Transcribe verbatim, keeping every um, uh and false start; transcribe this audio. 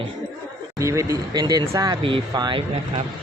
BYD เป็น Denza บี ไฟว์ นะครับ